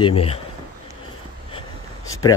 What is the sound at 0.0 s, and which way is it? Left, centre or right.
Speech, left.